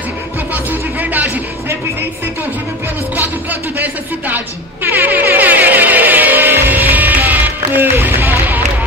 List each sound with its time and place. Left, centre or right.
0.7 s music: right
3.7 s speech: right
4.8 s music: right